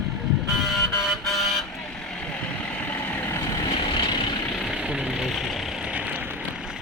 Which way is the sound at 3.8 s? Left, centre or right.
Left.